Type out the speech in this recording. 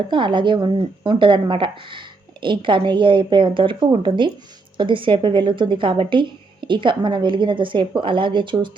అలాగే ఉంటుందన్నమాట. ఇంకా నెయ్యి అయిపోయేంత వరకు ఉంటుంది. కొద్దిసేపు వెలుగుతుంది కాబట్టి ఇక మనం వెలిగినంతసేపు అలాగే చూస్తూ.